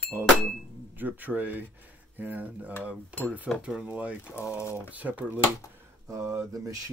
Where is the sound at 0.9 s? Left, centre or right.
Right.